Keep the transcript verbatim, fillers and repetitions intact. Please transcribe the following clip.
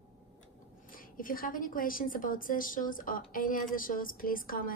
If you have any questions about these shoes or any other shoes, please comment.